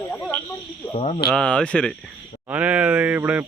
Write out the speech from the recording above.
ആ, അത് ശരി. ആന ഇവിടെ.